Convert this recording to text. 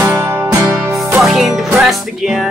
Fucking depressed again.